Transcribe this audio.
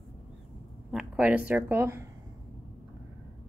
Not quite a circle.